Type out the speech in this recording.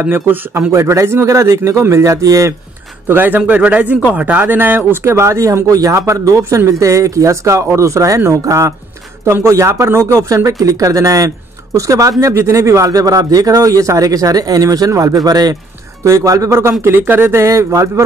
में कुछ हमको एडवर्टाइजिंग वगैरह देखने को मिल जाती है। तो गाइस हमको एडवर्टाइजिंग को हटा देना है। उसके बाद ही हमको यहाँ पर दो ऑप्शन मिलते हैं, एक यस का और दूसरा है नो का। तो हमको यहाँ पर नो के ऑप्शन पे क्लिक कर देना है। उसके बाद में अब जितने भी वॉलपेपर आप देख रहे हो ये सारे के सारे एनिमेशन वॉलपेपर है। तो एक वॉलपेपर को हम क्लिक कर देते हैं। वॉलपेपर।